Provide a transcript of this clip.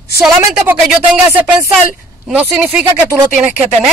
Solamente porque yo tenga ese pensar, no significa que tú lo tienes que tener.